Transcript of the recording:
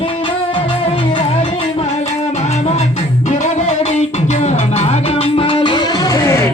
மாமா விறகடிக்கும் நாகம்மலி.